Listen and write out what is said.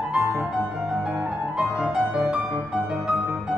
(no speech)